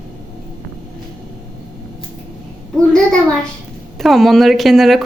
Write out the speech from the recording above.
Bunda da var. Tamam, onları kenara.